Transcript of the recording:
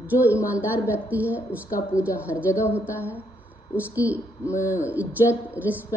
जो ईमानदार व्यक्ति है उसका पूजा हर जगह होता है, उसकी इज्जत, रिस्पेक्ट।